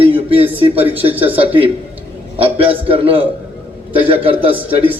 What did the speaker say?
UPSC परीक्षेच्यासाठी अभ्यास करणं, त्याच्याकरता स्टडी.